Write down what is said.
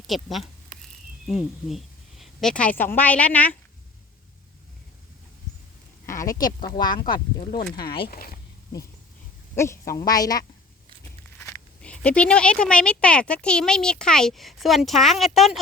เก็บนะ นี่ ได้ไข่สองใบแล้วนะ หาแล้วเก็บก็วางก่อน เดี๋ยวหล่นหาย นี่ เอ้ยสองใบละ แต่พี่นึกว่าเอ๊ะทำไมไม่แตกสักทีไม่มีไข่ ส่วนช้างไอ้ต้น